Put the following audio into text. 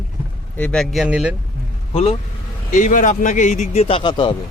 এই back gear নিলেন, হলো। এইবার আপনাকে এই দিক দিয়ে তাকাতে হবে।